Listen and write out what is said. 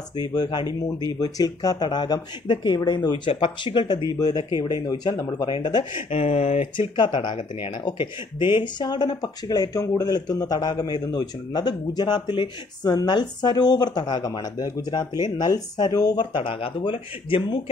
ദ്വീപ്, ഹണിമൂൺ ദ്വീപ്, ചിൽക്ക തടാകം, ഇതൊക്കെ എവിടെയെന്ന് ചോദിച്ചാൽ പക്ഷികളുടെ ദ്വീപ്, ഇതൊക്കെ എവിടെയെന്ന് ചോദിച്ചാൽ നമ്മൾ പറയേണ്ടത് ചിൽക്ക തടാകത്തിനെയാണ്. ഓക്കെ, ദേശാടന പക്ഷികൾ ഏറ്റവും കൂടുതൽ എത്തുന്ന തടാകം ഏതെന്ന് ചോദിച്ചിട്ടുണ്ടെങ്കിൽ അത് ഗുജറാത്തിലെ നൽ സരോവർ തടാകമാണ്. ഗുജറാത്തിലെ നൽ സരോവർ തടാകം. അതുപോലെ ജമ്മു